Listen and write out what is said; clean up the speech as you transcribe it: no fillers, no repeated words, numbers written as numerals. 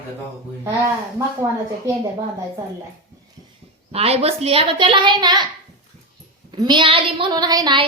हा, मकवानाच्या पेंड्या बांधाय चाललाय. आई बसली आता त्याला आहे ना, मी आली म्हणून आहे ना.